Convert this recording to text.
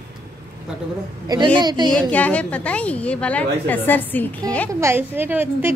ପାଟ ପୁରା। ये क्या है पता है? ये वाला टसर सिल्क है। 22 ଏଇଟା ଏତେ।